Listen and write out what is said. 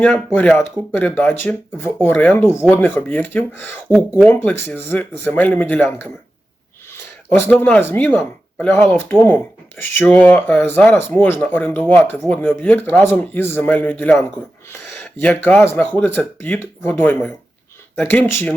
Порядку передачі в оренду водних об'єктів у комплексі з земельними ділянками. Основна зміна полягала в тому, що зараз можна орендувати водний об'єкт разом із земельною ділянкою, яка знаходиться під водоймою. Таким чином,